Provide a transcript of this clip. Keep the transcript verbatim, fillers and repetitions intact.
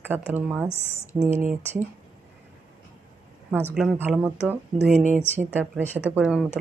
কাতল মাছ নিয়ে নিয়েছি। মাছগুলো আমি ভালো মতো ধুয়ে নিয়েছি। তারপরে এর সাথে পরিমাণ মতো।